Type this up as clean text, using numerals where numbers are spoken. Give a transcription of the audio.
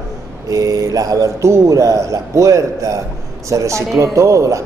Las aberturas, las puertas, se recicló todo, las